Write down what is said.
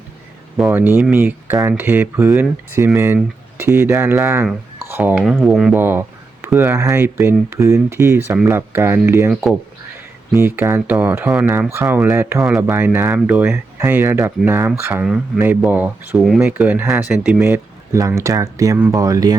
บ่อนี้มีการเทพื้นซีเมนต์ที่ด้านล่างของวงบ่อ เพื่อให้เป็นพื้นที่สำหรับการเลี้ยงกบ มีการต่อท่อน้ำเข้าและท่อระบายน้ำโดยให้ระดับน้ำขังในบ่อสูงไม่เกิน 5 เซนติเมตร หลังจากเตรียมบ่อเลี้ยง